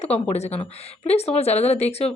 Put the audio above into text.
কম পড়েছে কেন? প্লিজ তোমরা যারা যারা দেখছো।